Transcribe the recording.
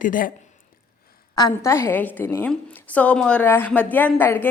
ಅಂತ ಹೇಳ್ತೀನಿ. ಸೊ ಮಧ್ಯಾಹ್ನದ ಅಡುಗೆ.